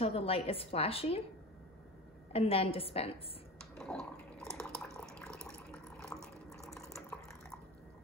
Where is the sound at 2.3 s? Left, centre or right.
Left.